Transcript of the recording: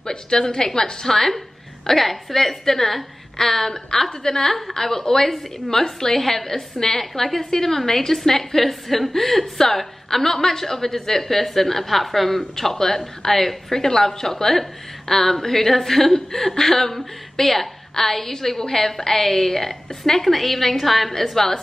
Which doesn't take much time. Okay, so that's dinner. After dinner, I will always mostly have a snack. Like I said, I'm a major snack person, so I'm not much of a dessert person apart from chocolate. I freaking love chocolate. Who doesn't? But yeah, I usually will have a snack in the evening time as well.